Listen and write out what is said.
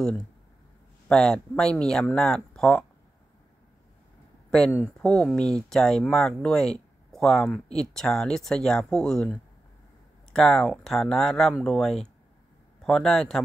น 8 ไม่มีอำนาจเพราะเป็นผู้มีใจมากด้วยความอิจฉาริษยาผู้อื่น 9 ฐานะร่ำรวย เพราะได้ทำ